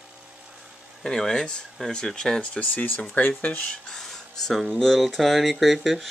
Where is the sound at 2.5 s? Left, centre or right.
Left.